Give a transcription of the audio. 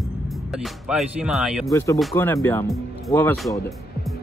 Di spicy mayo. In questo boccone abbiamo uova sode,